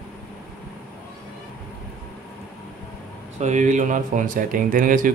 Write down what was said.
So we will on our phone setting. Then guys, you